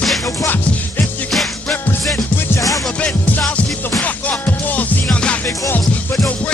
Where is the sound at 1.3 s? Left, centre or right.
Centre.